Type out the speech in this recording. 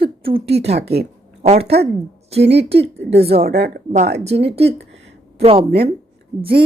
ত্রুটি থাকে, অর্থাৎ জেনেটিক ডিসঅর্ডার বা জেনেটিক প্রবলেম, যে